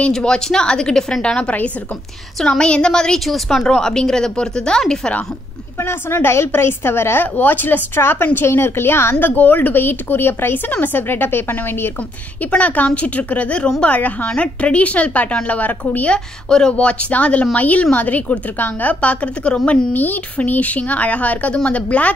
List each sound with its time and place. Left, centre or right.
0.1 s a woman's voice: centre
5.8 s a woman's voice: left
7.3 s a woman's voice: left
9.2 s a woman's voice: left
12.4 s a woman's voice: centre
19.9 s a woman's voice: left